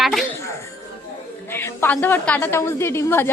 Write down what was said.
পান্তা ভাত কাঁটা চামচ দিয়ে ডিম ভাজা।